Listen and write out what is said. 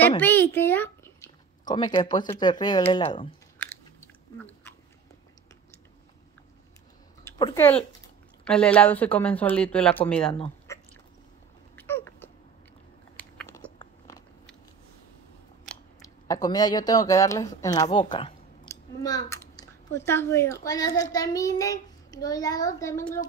Come. Ya? Come que después se te riega el helado. ¿Por qué el helado se come solito y la comida no? La comida yo tengo que darles en la boca. Mamá, pues está feo. Cuando se terminen los helados, también lo